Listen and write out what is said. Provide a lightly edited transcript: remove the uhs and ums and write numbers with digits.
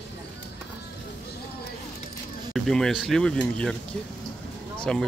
Любимые сливы венгерки. Самые